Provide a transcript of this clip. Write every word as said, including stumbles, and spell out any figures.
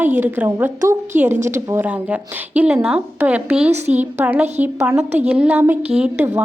இருக்கிறவங்கள தூக்கி எறிஞ்சிட்டு போகிறாங்க. இல்லைன்னா ப பேசி பழகி பணத்தை எல்லாமே கேட்டு.